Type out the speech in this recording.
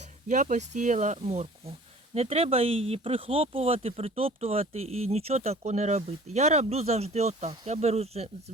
Я посіяла моркву. Не треба її прихлопувати, притоптувати і нічого такого не робити. Я роблю завжди отак. Я беру.